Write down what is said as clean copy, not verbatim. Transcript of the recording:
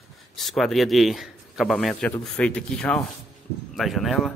Esquadria de acabamento já tudo feito aqui já, ó, da janela.